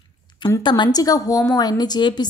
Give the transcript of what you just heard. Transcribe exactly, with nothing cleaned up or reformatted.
ఇంత మంచిగా హోమం అన్నీ చేపి.